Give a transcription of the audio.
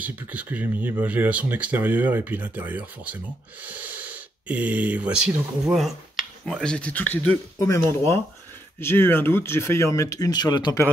Je sais plus qu'est-ce que j'ai mis. Ben, j'ai la sonde extérieure et puis l'intérieur, forcément. Et voici, donc on voit, hein, elles étaient toutes les deux au même endroit. J'ai eu un doute, j'ai failli en mettre une sur la température.